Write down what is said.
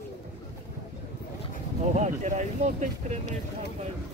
Ó, o vaqueiro aí não tem treinamento, rapaz.